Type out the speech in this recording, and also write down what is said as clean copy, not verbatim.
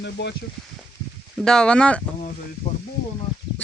Не бачив. Да, вона Вона вже відфарбована.